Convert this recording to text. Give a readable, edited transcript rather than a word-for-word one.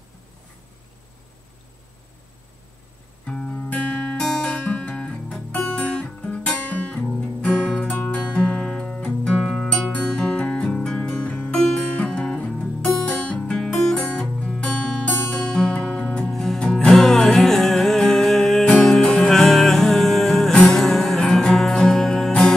(no speech)